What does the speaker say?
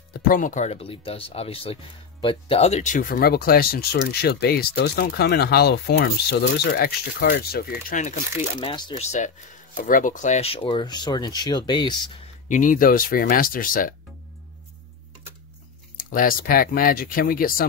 The promo card, I believe, does, obviously. But the other two from Rebel Clash and Sword and Shield base, those don't come in a holo form, so those are extra cards. So if you're trying to complete a master set of Rebel Clash or Sword and Shield base, you need those for your master set. Last pack magic. Can we get some?